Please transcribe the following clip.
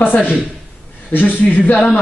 Passager. Je vais à la.